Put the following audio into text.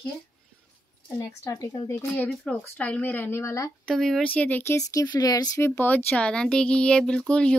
Next article देखिए, ये भी फ्रॉक स्टाइल में रहने वाला है। तो व्यूअर्स ये देखिए इसकी फ्लेयर्स भी बहुत ज़्यादा दी गई है, बिल्कुल।